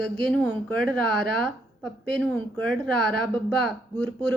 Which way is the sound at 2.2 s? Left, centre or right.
Centre.